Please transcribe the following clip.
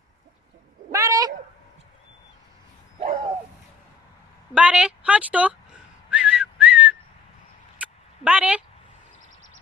Bary! Bary, chodź tu! Bary!